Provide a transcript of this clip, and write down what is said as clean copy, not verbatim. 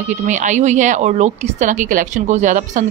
Market में आई हुई है और लोग किस तरह की कलेक्शन को ज़्यादा पसंद।